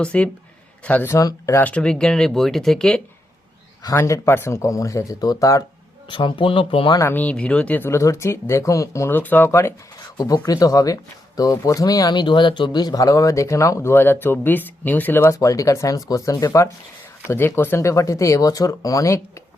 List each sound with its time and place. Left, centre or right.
0.0 s speech: centre
1.2 s speech: left
1.5 s speech: centre
3.9 s speech: left
6.1 s speech: left
7.1 s speech: centre
7.8 s speech: left
9.0 s speech: left
9.5 s speech: left
10.2 s speech: left
15.3 s speech: left
17.2 s speech: left
17.7 s speech: left